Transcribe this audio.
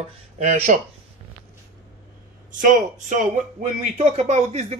shop. So when we talk about this.